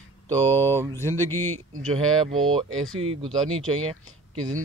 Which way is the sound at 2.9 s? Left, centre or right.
Centre.